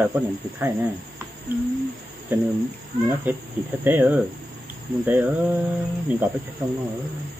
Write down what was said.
Poj niam mus Thaib ne. Ces nws mus nyob tim Thaib teb, mus ntev, 20 30 xyoo no.